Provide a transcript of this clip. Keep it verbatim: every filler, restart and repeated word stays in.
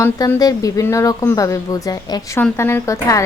সন্তানদের বিভিন্ন রকমভাবে বোঝায়, এক সন্তানের কথা।